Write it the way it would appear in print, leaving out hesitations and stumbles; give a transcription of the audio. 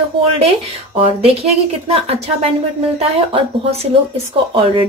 Whole day और देखिए कि कितना अच्छा बेनिफिट मिलता है और बहुत से लोग इसको ऑलरेडी।